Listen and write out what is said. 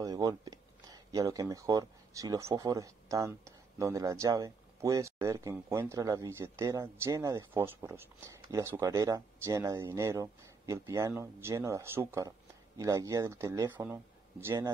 De golpe, y a lo que mejor, si los fósforos están donde la llave, puede suceder que encuentra la billetera llena de fósforos, y la azucarera llena de dinero, y el piano lleno de azúcar, y la guía del teléfono llena.